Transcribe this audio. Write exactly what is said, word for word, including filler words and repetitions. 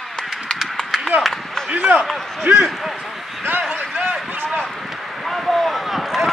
Žilja, Žilja, Žilja!